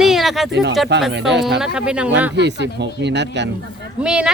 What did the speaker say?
นี่แหละค่ะคือจุดประสงค์นะคะพี่น้องเนาะ วันที่ 16 มีนัดกัน มีนัด